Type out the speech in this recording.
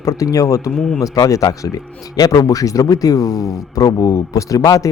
Проти нього, тому насправді так собі. Я пробую щось зробити, пробую пострибати.